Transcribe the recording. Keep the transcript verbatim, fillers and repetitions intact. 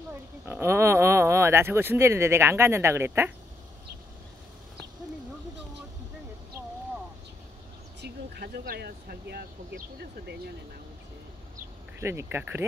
어, 어, 어, 나 저거 준다는데 내가 안 갖는다 그랬다? 근데 여기도 진짜 예뻐. 지금 가져가야 자기야 거기에 뿌려서 내년에 나오지. 그러니까 그래?